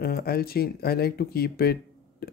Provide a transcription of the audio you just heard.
I like to keep it.